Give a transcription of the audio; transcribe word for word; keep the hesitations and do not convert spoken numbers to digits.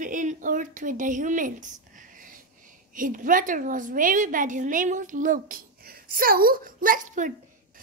In Earth with the humans. His brother was very bad. His name was Loki. So let's put.